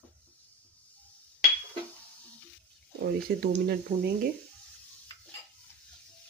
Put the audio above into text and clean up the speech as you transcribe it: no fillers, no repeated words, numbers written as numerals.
और इसे 2 मिनट भूनेंगे।